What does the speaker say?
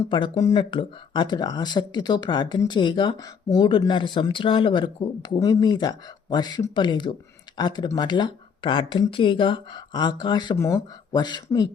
పడకున్నట్లు అతడు ఆసక్తితో ప్రార్థన చేయగా 3.5 సంవత్సరాల వరకు భూమి మీద వర్షింపలేదు. అతడు మరలా ప్రార్థన చేయగా ఆకాశము వర్షము.